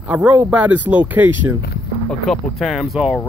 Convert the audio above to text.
I rode by this location a couple times already.